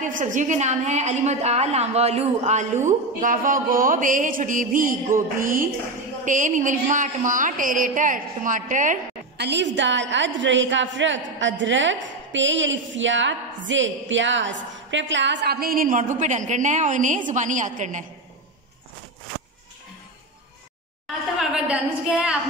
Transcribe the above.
सब्जियों के नाम है अलीमद आ लामवालू आलू, गावा गो बे है छोटी भी गोभी, टे मीम अलिफ मा टमाटर टमाटर, अलिफ दाल अद रे काफ रख अदरक, पे अलिफ या जे प्याज। प्रेप क्लास आपने इन्हें नोटबुक पे डन करना है और इन्हें जुबानी याद करना है। आज तो हमारा वर्क डन हो चुका है। आप।